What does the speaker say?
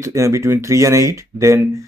Between 3 and 8, then